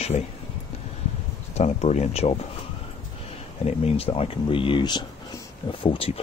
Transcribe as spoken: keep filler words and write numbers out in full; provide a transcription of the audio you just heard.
Actually, it's done a brilliant job, and it means that I can reuse a forty.